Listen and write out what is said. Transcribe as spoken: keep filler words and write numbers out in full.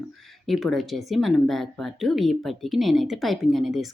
ఇప్పుడు వచ్చేసి మనం బ్యాక్ పార్ట్ ఈ పట్టీకి నేనైతే పైపింగ్ అనేది.